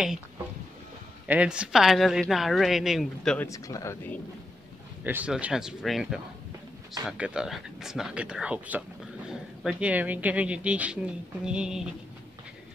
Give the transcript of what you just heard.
And it's finally not raining, though it's cloudy. There's still a chance of rain though. Let's not get our hopes up. But yeah, we're going to Disney.